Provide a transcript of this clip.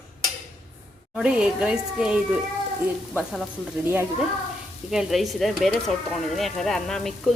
ನೋಡಿ, ಎಗ್ ರೈಸ್ಗೆ ಇದು egg masala full ರೆಡಿಯಾಗಿದೆ. ಈಗ ಇಲ್ಲಿ ರೈಸ್ ಇದೆ, ಬೇರೆ ಸೌಟ್ ತೊಗೊಂಡಿದ್ದೀನಿ, ಯಾಕಂದರೆ ಅನ್ನ ಮಿಕ್ಕು.